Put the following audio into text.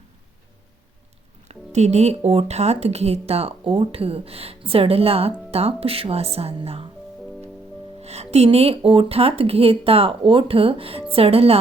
तिने ओठात घेता ओठ चढला ताप श्वासांना. तिने ओठात घेता ओठ चढला.